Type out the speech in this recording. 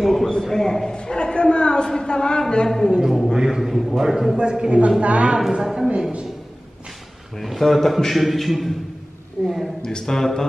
É, era cama hospitalar, né? O leito do quarto. Com coisa que levantava, exatamente. Tá com cheiro de tinta. É. Esse tá.